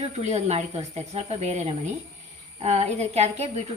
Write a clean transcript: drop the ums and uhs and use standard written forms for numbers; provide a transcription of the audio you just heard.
Beetroot ಹುಳಿ ಒಂದು ಮಾಡಿ ತೋರಿಸ್ತಾ ಇತ್ತು, ಸ್ವಲ್ಪ ಬೇರೆ ನಮೂನಿ. ಅದಕ್ಕೆ ಬೀಟ್ರೂಟ್.